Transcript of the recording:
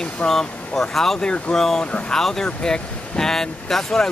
From, or how they're grown, or how they're picked, and that's what I